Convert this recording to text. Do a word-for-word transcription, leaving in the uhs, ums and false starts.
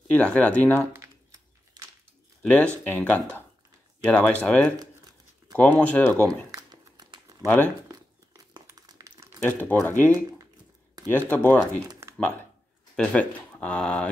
Y la gelatina les encanta. Y ahora vais a ver cómo se lo comen, ¿vale? Esto por aquí y esto por aquí. Vale, perfecto.